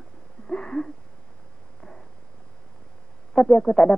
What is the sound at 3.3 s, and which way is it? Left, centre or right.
Speech, centre.